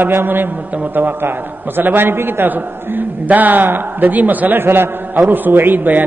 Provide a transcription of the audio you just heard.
بیا مونږ متوقع ده. مسله باندې پی کی تاسو دا د دې مسله شوله او رسو وعید بیان.